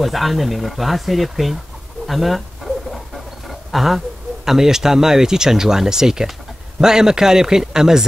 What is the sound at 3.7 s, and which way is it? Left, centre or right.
A man's voice, centre.